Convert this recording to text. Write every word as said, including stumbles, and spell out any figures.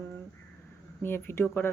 নিয়ে ভিডিও করার।